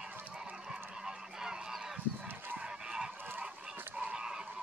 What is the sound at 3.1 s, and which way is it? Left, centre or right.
Fowl, right.